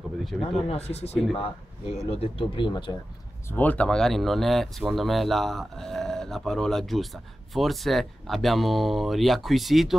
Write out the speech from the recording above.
Come dicevi tu. No, no, sì, Quindi ma l'ho detto prima, cioè, svolta magari non è secondo me la parola giusta. Forse abbiamo riacquisito.